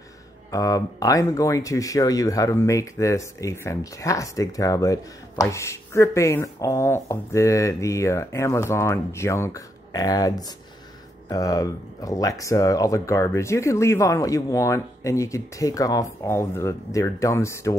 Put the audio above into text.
I'm going to show you how to make this a fantastic tablet by stripping all of the Amazon junk ads, Alexa, all the garbage. You can leave on what you want, and you can take off all their dumb store.